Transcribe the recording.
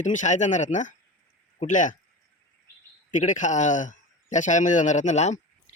तुम्ही शाळेत जाणार आहात ना? कुठल्या तिकडे त्या शाळेमध्ये जाणार आहात ना लांब?